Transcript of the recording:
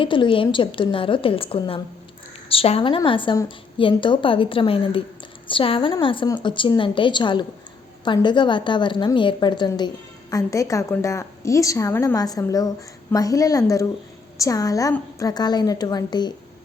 పండితులు ఏం చెప్తున్నారో తెలుసుకుందాం. శ్రావణ మాసం ఎంతో పవిత్రమైనది. శ్రావణ మాసం వచ్చిందంటే చాలు పండుగ వాతావరణం ఏర్పడుతుంది. అంతేకాకుండా ఈ శ్రావణ మాసంలో మహిళలందరూ చాలా రకాలైనటువంటి.